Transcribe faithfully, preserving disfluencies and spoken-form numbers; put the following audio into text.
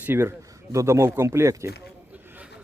Ресівер додамо в комплекті.